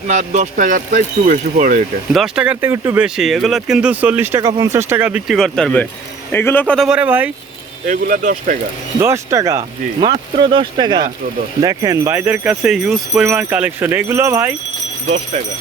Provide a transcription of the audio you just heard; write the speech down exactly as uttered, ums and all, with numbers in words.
না, দশ টাকার তো একটু বেশি পড়ে এটা। দশ টাকার থেকে একটু বেশি। এগুলো কিন্তু চল্লিশ টাকা পঞ্চাশ টাকা বিক্রি করতে পারবে। এগুলো কত পড়ে ভাই? এগুলা দশ টাকা। দশ টাকা? জি। মাত্র দশ টাকা। মাত্র দশ। দেখেন ভাইদের কাছে হিউজ পরিমাণ কালেকশন। এগুলো ভাই? দশ টাকা।